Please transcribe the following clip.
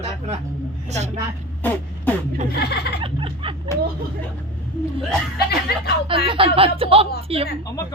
อันนั้นมันเข้าปาก อันนั้นมาจ้องทิม เอามา